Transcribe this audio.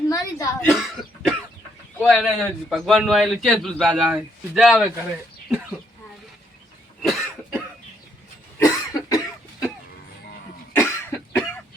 મરી જાવ. કોઈ નહીં, ભગવાન નું આયેલું છે જ બાદ આવે. તું જા હવે ઘરે.